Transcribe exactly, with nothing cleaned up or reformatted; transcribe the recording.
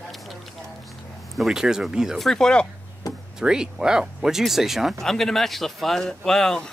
Nobody cares about me, though. three point oh. Three? Wow. What'd you say, Sean? I'm gonna match the five. Well,